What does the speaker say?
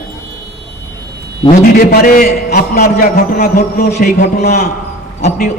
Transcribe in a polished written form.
নদীর এপারে আপনার যা ঘটনা ঘটলো সেই ঘটনা আপনি।